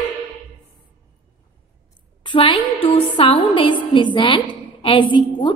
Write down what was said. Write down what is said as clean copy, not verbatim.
Trying to sound as pleasant as he could.